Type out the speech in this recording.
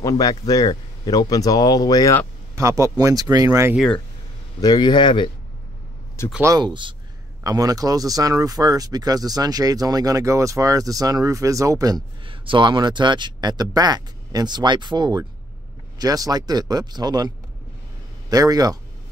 One back there. It opens all the way up. Pop-up windscreen right here. There you have it. To close, I'm going to close the sunroof first because the sunshade's only going to go as far as the sunroof is open. So I'm going to touch at the back and swipe forward. Just like this. Whoops, hold on. There we go.